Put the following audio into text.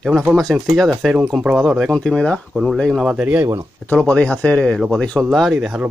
Es una forma sencilla de hacer un comprobador de continuidad con un LED y una batería. Y bueno, esto lo podéis hacer, lo podéis soldar y dejarlo.